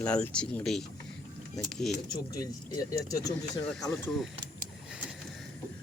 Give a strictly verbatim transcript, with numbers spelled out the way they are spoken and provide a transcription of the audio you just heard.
লাল চিংড়ি নাকি? চোখ চোখ কালো চোখ।